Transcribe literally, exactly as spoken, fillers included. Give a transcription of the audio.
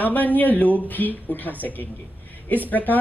सामान्य लोग भी उठा सकेंगे। इस प्रकार।